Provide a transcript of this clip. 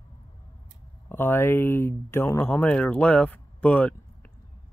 I don't know how many there's left, but